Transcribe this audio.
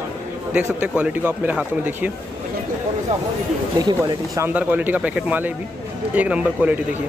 देख सकते हैं क्वालिटी को आप मेरे हाथों में देखिए, देखिए क्वालिटी, शानदार क्वालिटी का पैकेट माल है भी, एक नंबर क्वालिटी देखिए।